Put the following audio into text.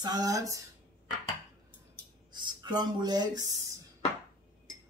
Salad, scrambled eggs.